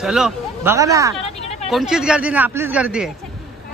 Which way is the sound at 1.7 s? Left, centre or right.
Centre.